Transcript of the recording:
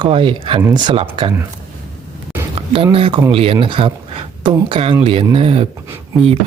ค่อยหันสลับกัน ด้านหน้าของเหรียญนะครับ ตรงกลางเหรียญนะมี